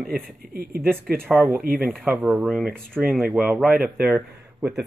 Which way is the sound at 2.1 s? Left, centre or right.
Right.